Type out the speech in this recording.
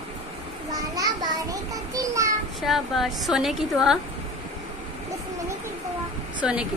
वाला बारे का किला। शाबाश। सोने की दुआ। दुश्मनी की दुआ। सोने की।